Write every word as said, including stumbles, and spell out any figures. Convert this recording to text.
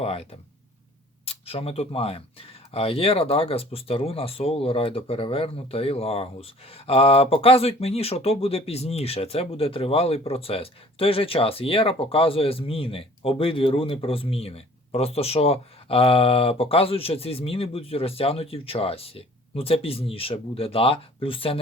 Давайте. Що ми тут маємо? А, Єра, Дагас, Пуста руна, Соуло, Райдо перевернута і Лагус. А, показують мені, що то буде пізніше, це буде тривалий процес. В той же час Єра показує зміни, обидві руни про зміни. Просто що а, показують, що ці зміни будуть розтягнуті в часі. Ну, це пізніше буде, да? Плюс це не.